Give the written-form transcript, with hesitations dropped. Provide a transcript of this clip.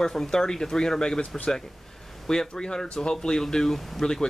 From 30 to 300 megabits per second. We have 300, so hopefully it'll do really quick.